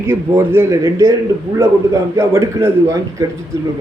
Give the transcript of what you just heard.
போகிறதே இல்லை. ரெண்டே ரெண்டு புல்லை கொண்டு காமிச்சா வடுக்குன்னு அது வாங்கி கடிச்சு தின்னுடும்.